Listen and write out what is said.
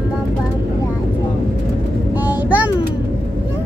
Ey bam.